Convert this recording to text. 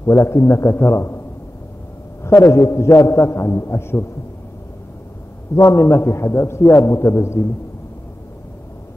ولكنك ترى خرجت جارتك على الشرفة، ظانة ما في حدا، بثياب متبذلة.